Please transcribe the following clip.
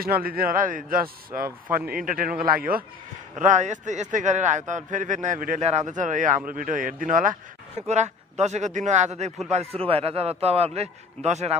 नलिदिनु होला, just fun इन्टरटेनमेन्टको लागि हो। र यस्तै यस्तै गरेर हामी त फेरि फेरि नयाँ भिडियो लिएर आउँदैछ र यो हाम्रो भिडियो हेरिदिनु होला। कुरा दसैँको दिन आजदेखि फुलपाती सुरु भएर छ र तपाईँहरूले दसैँ।